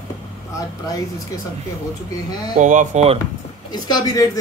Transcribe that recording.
आज प्राइस इसके सबके हो चुके हैं। पोवा 4। इसका भी रेट।